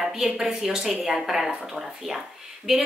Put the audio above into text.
La piel preciosa, ideal para la fotografía. Viene